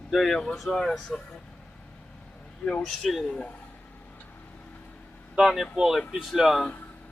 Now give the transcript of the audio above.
Де я вважаю, що тут є ущільнення. Дане поле після.